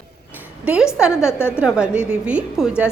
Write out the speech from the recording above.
ದೇವಸ್ಥಾನದ ಹತ್ರ ಬಂದಿದ್ದೀವಿ. ಪೂಜಾ.